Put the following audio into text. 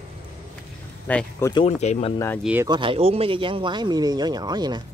Đây cô chú anh chị mình về có thể uống mấy cái dáng quái mini nhỏ nhỏ vậy nè.